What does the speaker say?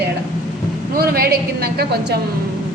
తేడా. నూనె వేడెక్కిందాక కొంచెం.